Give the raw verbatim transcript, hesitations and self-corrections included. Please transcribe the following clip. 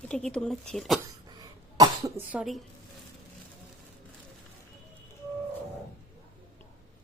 এটা কি তোমরা চেনো? সরি।